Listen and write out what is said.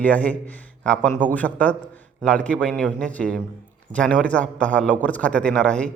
आहे. आपण बघू शकतात, लाडकी बहीण योजनेचे जानेवारीचा हप्ता हा लवकरच खात्यात येणार आहे.